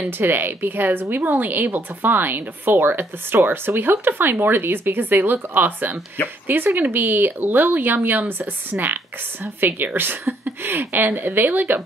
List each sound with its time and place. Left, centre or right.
0.2 s speech: right
9.6 s speech: right